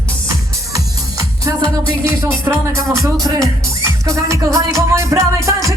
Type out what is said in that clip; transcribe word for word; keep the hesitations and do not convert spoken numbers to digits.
Czas na tą piękniejszą stronę Kamasutry. Kochani, kochani, po mojej prawej tańczy.